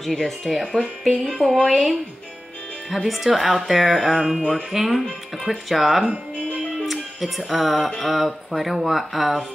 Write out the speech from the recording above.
To stay up with baby boy. Hubby's still out there working a quick job. It's quite a while.